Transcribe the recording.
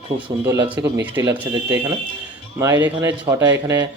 খুব সুন্দর লাগছে, খুব মিষ্টি লাগছে দেখতে। এখানে মায়ের এখানে ছটা এখানে।